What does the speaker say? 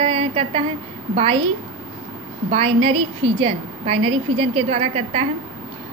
करता है? Binary fission, binary fission के द्वारा करता है।